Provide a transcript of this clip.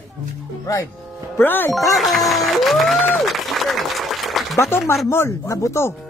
Pride. Pride! Tama! Woo! Batong marmol na buto.